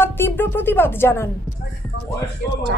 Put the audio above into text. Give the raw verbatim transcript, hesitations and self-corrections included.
তীব্র প্রতিবাদ জানান।